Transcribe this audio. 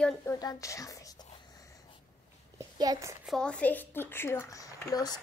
Und nur dann schaffe ich. Jetzt Vorsicht, die Tür. Los.